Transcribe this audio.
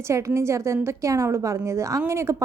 ചേട്ടനെയും ചേർത്ത് എന്തൊക്കെയാണ് അവൾ പറഞ്ഞത്, അങ്ങനെയൊക്കെ.